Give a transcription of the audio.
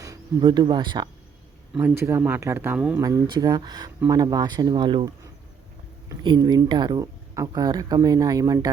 మృదు భాష మంచిగా మాట్లాడతాము. మంచిగా మన భాషని వాళ్ళు వింటారు. ఒక రకమైన ఏమంటారు.